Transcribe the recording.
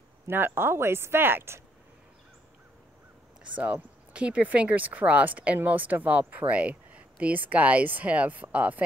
Not always fact. So keep your fingers crossed, and most of all, pray. These guys have